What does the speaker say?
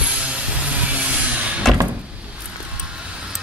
(no speech)